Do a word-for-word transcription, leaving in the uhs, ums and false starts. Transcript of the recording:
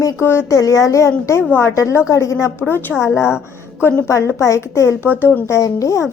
మీకు తెలియాలి అంటే వాటర్లో కడిగినప్పుడు చాలా కొన్ని పళ్ళు పైకి తేలిపోతూ ఉంటాయండి.